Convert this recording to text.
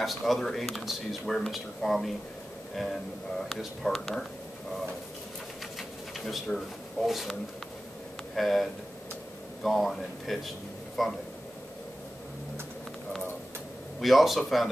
Asked other agencies where Mr. Quammie and his partner, Mr. Olson, had gone and pitched funding. We also found